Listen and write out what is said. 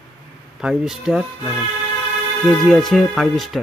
5 star দেখেন, KG আছে 5 star.